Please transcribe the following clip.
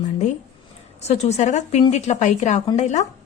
అండి. సో చూసారుగా, పిండి ఇట్లా పైకి రాకుండా ఇలా.